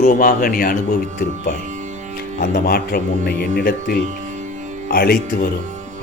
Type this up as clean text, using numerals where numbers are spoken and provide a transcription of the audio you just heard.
பூர்வமாக நீ அனுபவித்திருப்பாய். அந்த மாற்றம் உன்னை என்னிடத்தில் அழைத்து வரும்.